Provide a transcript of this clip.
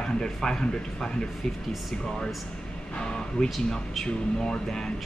500 to 550 cigars, reaching up to more than